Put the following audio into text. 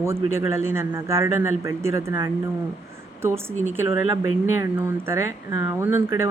ಹೋದ ವಿಡಿಯೋಗಳಲ್ಲಿ ನನ್ನ ಗಾರ್ಡನಲ್ಲಿ ಬೆಳೆದಿರೋದನ್ನ ಹಣ್ಣು ತೋರಿಸಿದ್ದೀನಿ. ಕೆಲವರೆಲ್ಲ ಬೆಣ್ಣೆ ಹಣ್ಣು ಅಂತಾರೆ, ಒಂದೊಂದು ಕಡೆ.